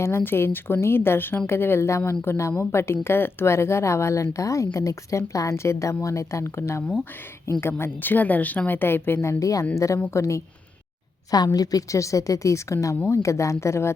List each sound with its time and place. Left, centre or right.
0.2 s a woman's voice: left
9.4 s speech: left
11.3 s speech: left